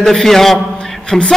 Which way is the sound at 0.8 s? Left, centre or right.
Centre.